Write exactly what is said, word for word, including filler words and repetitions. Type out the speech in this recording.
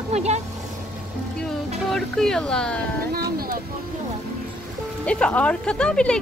Gel. Yok, korkuyorlar. Ne almıyorlar, korkuyorlar. Efe arkada bile.